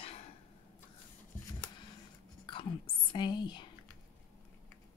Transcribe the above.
Can't see.